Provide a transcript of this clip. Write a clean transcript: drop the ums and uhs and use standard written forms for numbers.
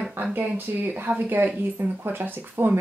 I'm going to have a go at using the quadratic formula.